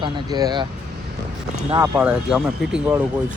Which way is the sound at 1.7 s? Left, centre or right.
Centre.